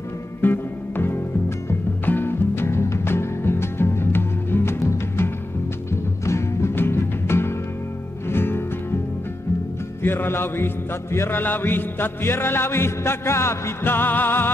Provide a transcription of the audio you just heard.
Tierra a la vista, tierra a la vista, tierra a la vista, capitán.